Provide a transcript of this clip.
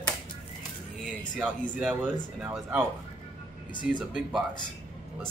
Yeah, you see how easy that was? And now it's out. You see, it's a big box. Let's